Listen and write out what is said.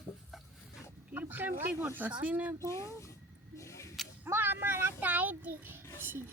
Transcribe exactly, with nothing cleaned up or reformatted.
কিপটাম কি করতাছি না গো? মা, আমার একটা আইডি।